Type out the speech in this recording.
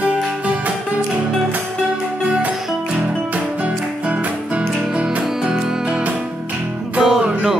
বর্ণ।